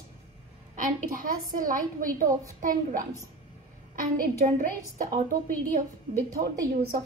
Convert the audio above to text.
And it has a light weight of 10 grams. And it generates the AutoPDF without the use of